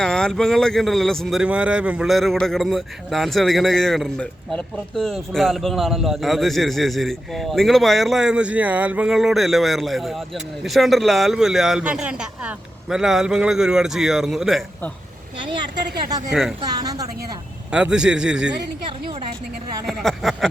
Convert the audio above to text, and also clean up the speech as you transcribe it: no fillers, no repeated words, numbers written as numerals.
ആൽബങ്ങളിലൊക്കെ ഉണ്ടല്ലോ, സുന്ദരിമാരായ പെൺപിള്ളേരുടെ കൂടെ കിടന്ന് ഡാൻസ് കളിക്കണൊക്കെ ഞാൻ കണ്ടിട്ടുണ്ട്. മലപ്പുറത്ത് ഫുൾ ആൽബങ്ങളാണല്ലോ ആദ്യം. അത് ശരി ശരി ശരി. നിങ്ങൾ വൈറലായെന്ന് വെച്ച് കഴിഞ്ഞാൽ ആൽബങ്ങളിലൂടെയല്ലേ വൈറലായത്? ആദ്യം അങ്ങനെ. നിഷ കണ്ടിട്ടില്ല ആൽബം അല്ലേ? ആൽബം കണ്ടിട്ടുണ്ട്. ആ. നല്ല ആൽബങ്ങളൊക്കെ ഒരുപാട് ചെയ്യാറുന്നു അല്ലേ? ഞാൻ ഈ അടുത്തിടയ്ക്ക് കേട്ടോ കാണാൻ തുടങ്ങിയതാ. അത് ശരി ശരി ശരി. എനിക്ക് അറിഞ്ഞുകൂടായിരുന്നു ഇങ്ങനെ ഒരാളെ.